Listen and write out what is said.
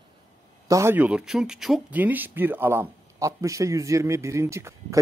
Daha iyi olur. Çünkü çok geniş bir alan. 60'a 120 birinci.